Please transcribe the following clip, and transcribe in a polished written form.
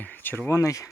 Червоний.